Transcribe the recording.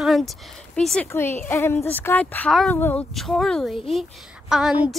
And basically, this guy paralleled Charlie, and